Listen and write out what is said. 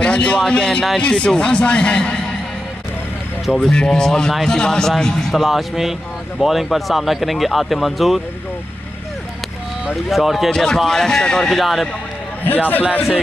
Run आ गए हैं 92। 24 ball 91 run. तलाश में बॉलिंग पर सामना करेंगे आते मंजूर। शॉट के दिया इस बार एक्स्ट्रा कवर की जानिब या फ्लैट से।